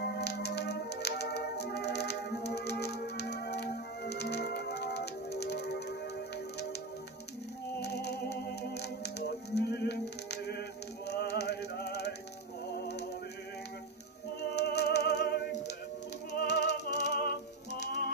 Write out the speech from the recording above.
Through the misty twilight calling, voices from afar.